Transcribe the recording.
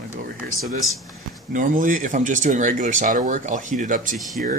Go over here. So this, normally if I'm just doing regular solder work, I'll heat it up to here.